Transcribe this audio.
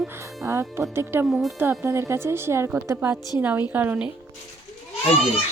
প্রত্যেকটা মুহূর্ত আপনাদের কাছে শেয়ার করতে পারছি না ওই কারণে। এই যে।